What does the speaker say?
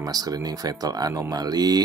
Screening fetal anomaly.